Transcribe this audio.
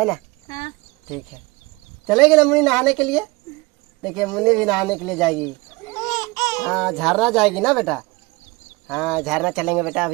है ना? हाँ। ठीक है, चलेगी ना मुन्नी नहाने के लिए? देखिए मुन्नी भी नहाने के लिए जाएगी। हाँ झरना जाएगी ना बेटा? हाँ झरना चलेंगे बेटा।